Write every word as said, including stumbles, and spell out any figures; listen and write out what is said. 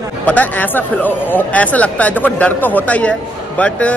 पता है ऐसा ऐसा लगता है, देखो डर तो होता ही है, बट।